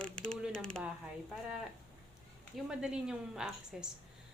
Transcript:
Dulo ng bahay para yung madali niyong ma-access.